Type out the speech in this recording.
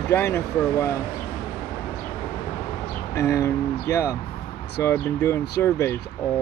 Regina for a while. And yeah, so I've been doing surveys all